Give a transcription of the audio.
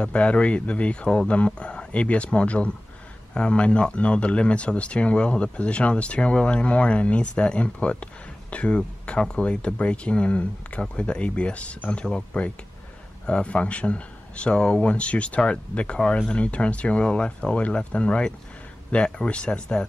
Battery, the vehicle, the ABS module might not know the limits of the steering wheel, the position of the steering wheel anymore, and it needs that input to calculate the braking and calculate the ABS antilock brake function. So once you start the car and then you turn steering wheel left, all the way left and right, that resets that.